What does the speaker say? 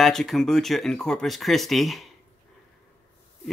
Batch of kombucha in Corpus Christi.